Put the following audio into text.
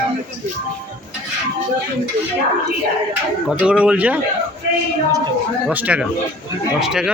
কত করে বলছে? 10 টাকা, 10 টাকা।